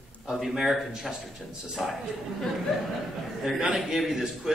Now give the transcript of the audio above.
of the American Chesterton Society. They're going to give you this quiz.